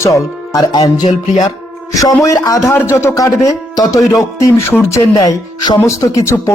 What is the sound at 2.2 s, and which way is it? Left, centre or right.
Speech, left.